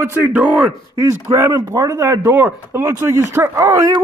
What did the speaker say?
What's he doing? He's grabbing part of that door. It looks like he's trying. Oh, here.